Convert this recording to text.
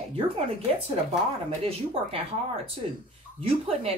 You're going to get to the bottom of this. You working hard too. You putting in